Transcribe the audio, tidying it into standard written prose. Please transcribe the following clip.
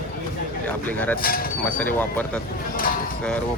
जे आपले घरात मसाले वापरतात ते सर्व.